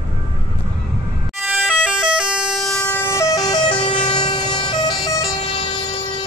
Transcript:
(no speech)